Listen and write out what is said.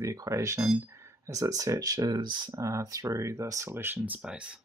The equation as it searches through the solution space.